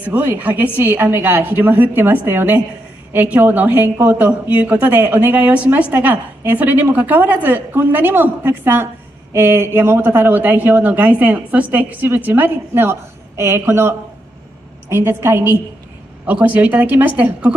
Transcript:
すごい激しい雨が昼間降ってましたよね。今日の変更ということでお願いをしましたが、それにもかかわらずこんなにもたくさん、山本太郎代表の凱旋、そして櫛渕万里の、この演説会にお越しをいただきまして、心